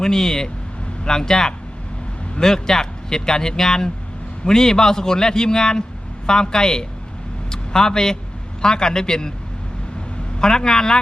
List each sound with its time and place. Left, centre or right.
0.0 s a man's voice: centre
10.4 s a man's voice: centre